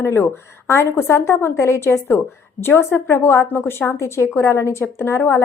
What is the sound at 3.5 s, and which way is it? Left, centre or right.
A woman's voice, left.